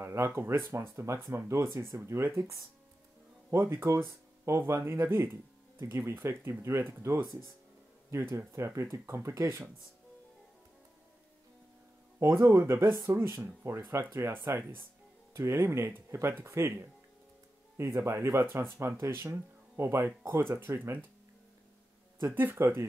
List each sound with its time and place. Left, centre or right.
0.0 s speech: right
12.2 s speech: right
12.9 s speech: right
13.4 s speech: right
22.2 s speech: right